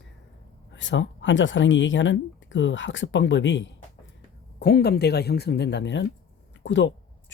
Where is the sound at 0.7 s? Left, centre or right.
Left.